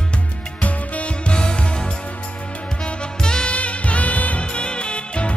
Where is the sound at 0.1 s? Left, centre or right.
Left; by 3.5 s centre.